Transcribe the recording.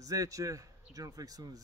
10, genuflexiuni.